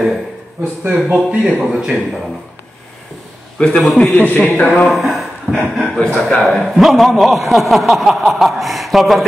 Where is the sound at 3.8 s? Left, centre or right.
Centre.